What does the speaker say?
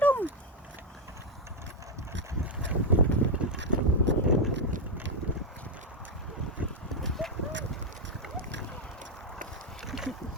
Dong.